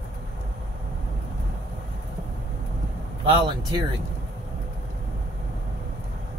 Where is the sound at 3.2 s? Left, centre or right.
Centre.